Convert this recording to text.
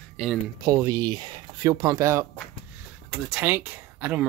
And pull the fuel pump out of the tank. I don't